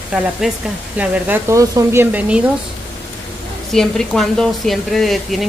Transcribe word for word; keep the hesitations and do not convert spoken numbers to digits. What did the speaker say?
Calapesca. La verdad, todos son bienvenidos, siempre y cuando siempre tienen.